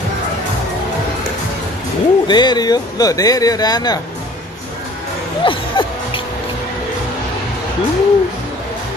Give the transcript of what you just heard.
Ooh, there it is. Look, there it is down there. Ooh.